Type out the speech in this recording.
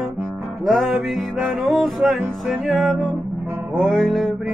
La vida nos ha enseñado, hoy le